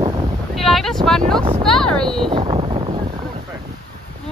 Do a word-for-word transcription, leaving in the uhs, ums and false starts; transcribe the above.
You like this one? Looks scary.